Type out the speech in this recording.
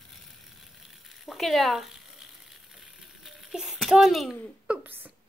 Look at that. He's stunning. Oops.